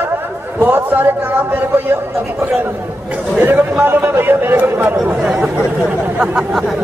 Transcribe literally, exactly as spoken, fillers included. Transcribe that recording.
बहुत सारे काम मेरे को ये अभी पकड़ा, मेरे को भी मालूम है भैया, मेरे को भी मालूम है।